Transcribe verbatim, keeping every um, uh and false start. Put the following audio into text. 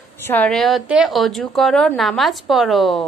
সরেয়তে অজু করো, নামাজ পড়ো।